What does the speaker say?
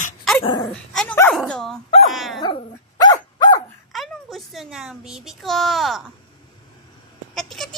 Ay, anong gusto? Ha? Anong gusto ng baby ko? Kati-kati.